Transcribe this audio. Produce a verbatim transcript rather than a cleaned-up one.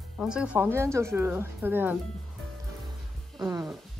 然后这个房间就是有点，嗯。